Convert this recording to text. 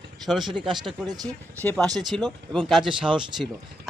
সরাসরি কাজটা করেছি, সে পাশে ছিল এবং কাজের সাহস ছিল।